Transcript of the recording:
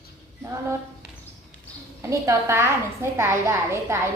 เนาะรถ อันนี้ต่อตา นี่ใช้ตาอีหล่าเด้ ตาอี